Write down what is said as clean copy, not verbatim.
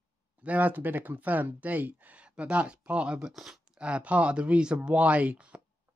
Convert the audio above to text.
There hasn't been a confirmed date, but that's part of the reason why.